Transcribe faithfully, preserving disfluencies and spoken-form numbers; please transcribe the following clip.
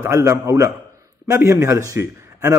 تعلم أو لا، ما بيهمني هذا الشيء. أنا.